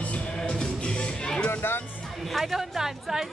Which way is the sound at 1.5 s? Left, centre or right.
Left.